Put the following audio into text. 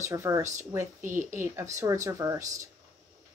Reversed with the Eight of Swords reversed.